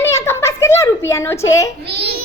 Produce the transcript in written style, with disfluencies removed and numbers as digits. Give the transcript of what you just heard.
આ કંપાસ કેટલા રૂપિયાનો છે?